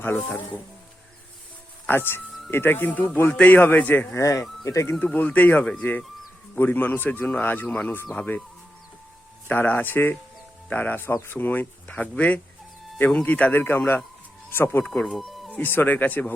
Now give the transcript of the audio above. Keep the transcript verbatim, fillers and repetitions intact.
ভালো থাকবো। আজ এটা কিন্তু বলতেই হবে যে হ্যাঁ, এটা কিন্তু বলতেই হবে যে গরিব মানুষের জন্য আজও মানুষ ভাবে, তারা আছে, তারা সব সময় থাকবে এবং কি তাদেরকে আমরা সাপোর্ট করব। ঈশ্বরের কাছে।